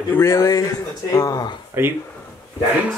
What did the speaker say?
Really? Are you Dennis?